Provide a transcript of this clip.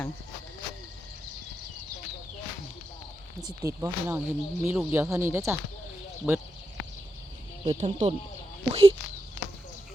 มันสิติดบ่พี่น้อง เห็นมีลูกเดียวเท่านี้เด้อจ้ะ เบิด เบิดทั้งต้น อุ้ย